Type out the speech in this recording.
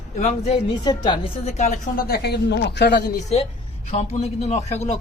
এবং যে নিচের যে কালেকশনটা দেখা গেল, নকশাটা যে নিচে সম্পূর্ণ কিন্তু নকশাগুলো।